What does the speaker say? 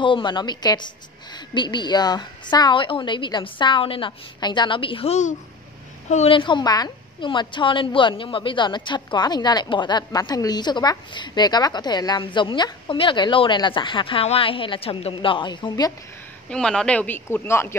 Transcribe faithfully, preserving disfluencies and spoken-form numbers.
Hôm mà nó bị kẹt, bị bị uh, sao ấy, hôm đấy bị làm sao nên là thành ra nó bị hư, hư nên không bán. Nhưng mà cho lên vườn, nhưng mà bây giờ nó chật quá thành ra lại bỏ ra bán thanh lý cho các bác. Về các bác có thể làm giống nhá. Không biết là cái lô này là giả hạc Hawaii hay là trầm đồng đỏ thì không biết, nhưng mà nó đều bị cụt ngọn kiểu.